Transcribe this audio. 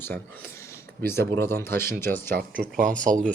Sen. Biz de buradan taşınacağız. Cart curt falan sallıyor.